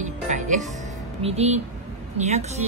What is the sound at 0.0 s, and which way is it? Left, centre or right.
Music, right.